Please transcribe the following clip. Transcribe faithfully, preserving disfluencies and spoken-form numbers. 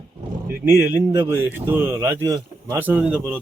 ಇದಕ್ಕೆ ನೀರು ಎಲ್ಲಿಂದ ಬ- ಎಷ್ಟು ರಾಜ ಮಾರ್ಸನದಿಂದ ಬರೋದು?